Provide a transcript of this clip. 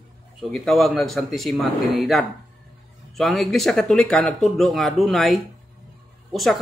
So gitawag nag Santissima Trinidad. So ang Iglesia Katolika nagtudlo nga adunay usa ka